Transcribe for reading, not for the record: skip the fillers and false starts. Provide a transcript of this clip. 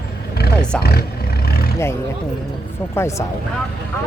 ควายสาว ใหญ่เลย ควายสาว